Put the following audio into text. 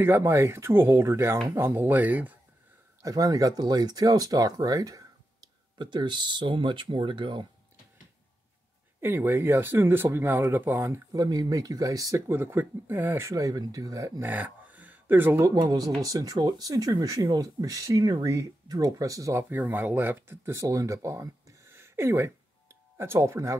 I got my tool holder down on the lathe. I finally got the lathe tailstock right, but there's so much more to go. Anyway, yeah, soon this will be mounted up on. Let me make you guys sick with a quick, should I even do that? Nah. There's a little, one of those little Century Machinery drill presses off here on my left that this will end up on. Anyway, that's all for now.